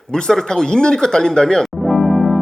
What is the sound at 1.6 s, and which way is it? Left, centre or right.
Music, centre.